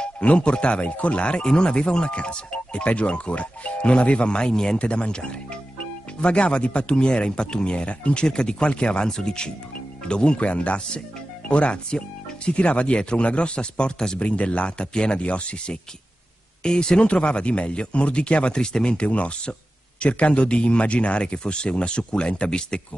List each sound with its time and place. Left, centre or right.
0.0 s speech: left
14.2 s speech: left
17.0 s speech: left
19.0 s speech: left